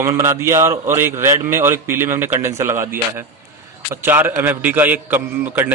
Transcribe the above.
Common बना दिया और एक रेड में और एक पीले में हमने कंडेंसर लगा दिया है और 4 MFD का एक कंडेंसर।